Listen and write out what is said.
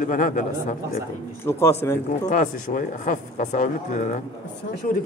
هذا الأسهل. القاسي. يكون قاسي شوي، اخف قساوه مثل هذا. شو؟